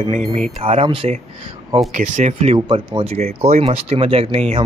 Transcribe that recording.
नहीं मीत, आराम से, ओके, सेफली ऊपर पहुंच गए, कोई मस्ती मजाक नहीं। हम।